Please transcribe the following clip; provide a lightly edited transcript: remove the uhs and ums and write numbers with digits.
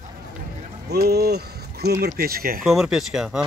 Bu ko'mir pechka. Ko'mir pechka.